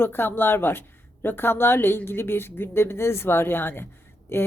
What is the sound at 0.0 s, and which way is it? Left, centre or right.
A woman's voice, left.